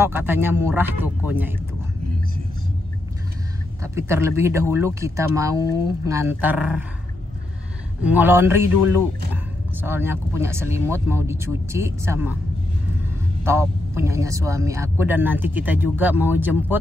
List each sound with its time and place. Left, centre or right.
0.0 s a man's voice: centre
3.8 s a man's voice: centre
8.0 s a man's voice: centre
13.4 s a man's voice: centre